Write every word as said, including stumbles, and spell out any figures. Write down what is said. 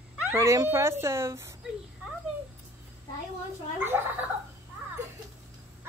Pretty impressive. I want to try one.